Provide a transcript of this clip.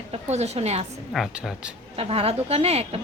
একটা পজিশনে আছে। আচ্ছা আচ্ছা। একটা ভাড়া দোকানে, একটা।